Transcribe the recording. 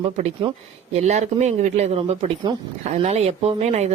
பிடிக்கும். எல்லாருக்குமே எங்கள் வீட்டில் இது ரொம்ப பிடிக்கும். அதனால எப்போவுமே நான் இதை